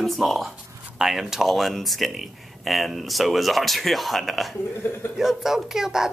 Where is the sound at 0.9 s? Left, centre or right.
Centre.